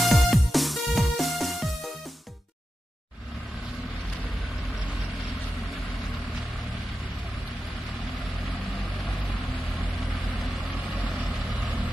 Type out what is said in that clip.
(no speech)